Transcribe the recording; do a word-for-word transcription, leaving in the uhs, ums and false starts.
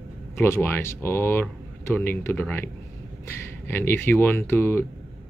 clockwise or turning to the right. And if you want to